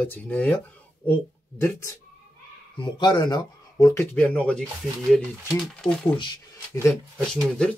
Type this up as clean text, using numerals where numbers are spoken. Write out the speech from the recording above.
هنايا ودرت مقارنة ولقيت بانه غادي يكفي ليا اليدين وكلشي. إذا اشنو درت؟